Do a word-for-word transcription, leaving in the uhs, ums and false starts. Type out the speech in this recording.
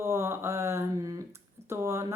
ем, то